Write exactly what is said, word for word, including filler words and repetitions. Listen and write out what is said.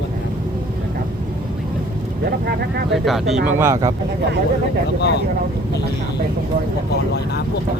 นะครับ เดี๋ยวเราพาท่านข้าม บรรยากาศดีมากๆครับ แล้วก็มีอุปกรณ์ลอยน้ำพวก